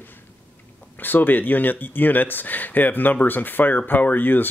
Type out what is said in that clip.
Soviet units have numbers and firepower, use